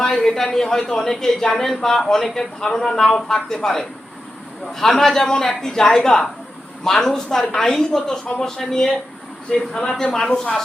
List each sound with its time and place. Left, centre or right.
0.0 s speech: centre